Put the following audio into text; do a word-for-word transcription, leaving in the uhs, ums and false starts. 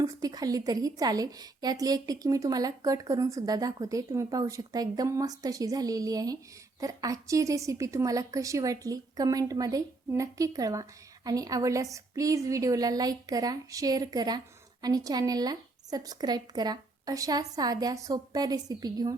नुसती खाल्ली तरीही चालेल. यातली एक टिक्की मी तुम्हाला कट करूनसुद्धा दाखवते. तुम्ही पाहू शकता, एकदम मस्त अशी झालेली आहे. तर आजची रेसिपी तुम्हाला कशी वाटली कमेंटमध्ये नक्की कळवा आणि आवडल्यास प्लीज व्हिडिओला लाईक करा, शेअर करा आणि चॅनेलला सबस्क्राईब करा. अशा साध्या सोप्या रेसिपी घेऊन.